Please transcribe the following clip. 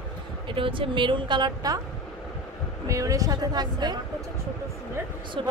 এটা হচ্ছে মেরুন কালারটা, মেরুনের সাথে থাকবে ছোট ফুলের। ছোট।